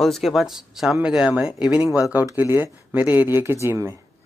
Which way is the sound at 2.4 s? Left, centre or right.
Right.